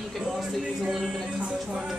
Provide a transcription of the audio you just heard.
You can also use a little bit of contour.